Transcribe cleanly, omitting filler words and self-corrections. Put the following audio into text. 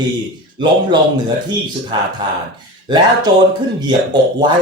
ล้มลงเหนือที่สุธาทาน แล้วโจรขึ้นเหยียบอกไว้